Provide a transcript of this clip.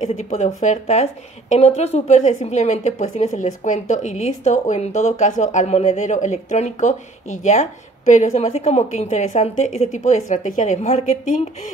Este tipo de ofertas. En otros supers es simplemente pues tienes el descuento y listo, o en todo caso al monedero electrónico y ya. Pero se me hace como que interesante ese tipo de estrategia de marketing.